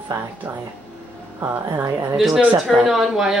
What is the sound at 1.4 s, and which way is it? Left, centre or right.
Speech, right.